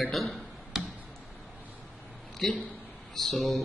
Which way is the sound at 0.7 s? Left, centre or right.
Centre.